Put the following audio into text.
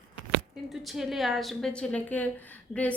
কিন্তু ছেলে আসবে, ছেলেকে ড্রেস।